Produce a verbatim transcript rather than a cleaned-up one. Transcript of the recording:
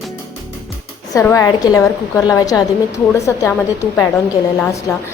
सर्व ॲड केल्यावर कुकर लावायच्या आधी मी थोडंसं त्यामध्ये तूप ॲड ऑन केलं आहे लास्टला.